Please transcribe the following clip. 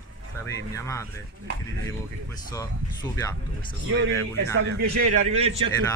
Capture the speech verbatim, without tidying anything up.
Fra me e mia madre, perché ritenevo che questo suo piatto, questa sua idea Signori, è stato un piacere, arrivederci a tutti.